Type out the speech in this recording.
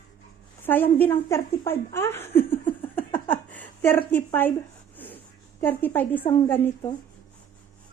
Sayang din ang 35 ah. 35. 35 isang ganito.